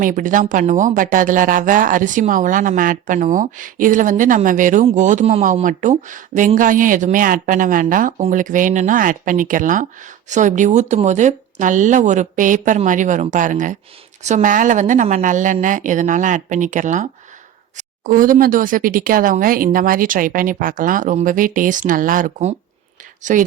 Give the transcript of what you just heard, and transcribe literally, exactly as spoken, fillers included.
இப்படி தான் பண்ணுவோம். பட் அதில் ரவை, அரிசி மாவுலாம் நம்ம ஆட் பண்ணுவோம். இதில் வந்து நம்ம வெறும் கோதுமை மாவு மட்டும், வெங்காயம் எதுவுமே ஆட் பண்ண வேண்டாம். உங்களுக்கு வேணும்னா ஆட் பண்ணிக்கலாம். ஸோ இப்படி ஊற்றும் போது நல்ல ஒரு பேப்பர் மாதிரி வரும் பாருங்கள். ஸோ மேலே வந்து நம்ம நல்லெண்ணெய் எதுனாலும் ஆட் பண்ணிக்கிறலாம். கோதுமை தோசை பிடிக்காதவங்க இந்த மாதிரி ட்ரை பண்ணி பார்க்கலாம். ரொம்பவே டேஸ்ட் நல்லாயிருக்கும். ஸோ.